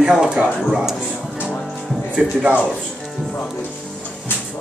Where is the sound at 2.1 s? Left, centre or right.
Right.